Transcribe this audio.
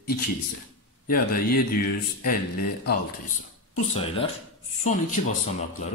ise ya da 756 ise bu sayılar son iki basamakları.